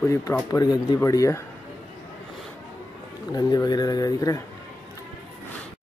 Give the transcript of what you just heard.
पूरी प्रॉपर गंदी पड़ी है, गंदे वगैरह लगे दिख रहे हैं।